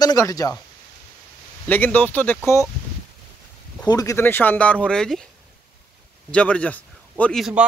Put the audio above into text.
घट जा। लेकिन दोस्तों देखो खूड़ कितने शानदार हो रहे हैं जी, ज़बरदस्त। और इस बार।